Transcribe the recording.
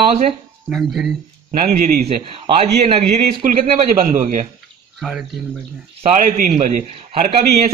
गाँव से? नगझिरी। नगझिरी से। आज ये नगझिरी स्कूल कितने बजे बंद हो गया? 3:30 बजे। 3:30 बजे। हर कभी यहीं।